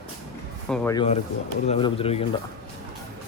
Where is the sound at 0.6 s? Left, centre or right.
Centre.